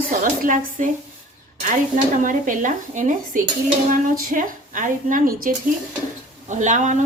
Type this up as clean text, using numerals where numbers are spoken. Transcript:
સરસ લાગશે. આ રીતના તમારે પહેલાં એને શેકી લેવાનો છે. આ રીતના નીચેથી હલાવવાનો.